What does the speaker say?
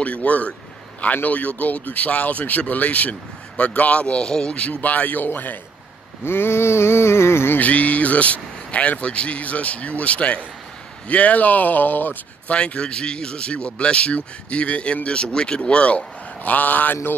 Word. I know you'll go through trials and tribulation, but God will hold you by your hand. Jesus, and for Jesus you will stand. Yeah, Lord. Thank you, Jesus. He will bless you even in this wicked world. I know.